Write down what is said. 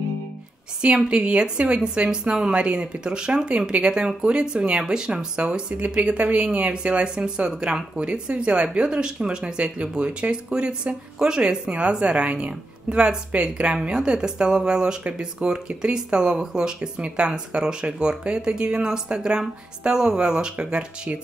Всем привет! Сегодня с вами снова Марина Петрушенко, и мы приготовим курицу в необычном соусе. Для приготовления я взяла 700 грамм курицы, взяла бедрышки, можно взять любую часть курицы, кожу я сняла заранее. 25 грамм меда, это столовая ложка без горки, 3 столовых ложки сметаны с хорошей горкой, это 90 грамм, столовая ложка горчицы.